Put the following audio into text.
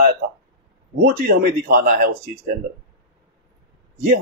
था, वो चीज हमें दिखाना है उस चीज के अंदर। ये।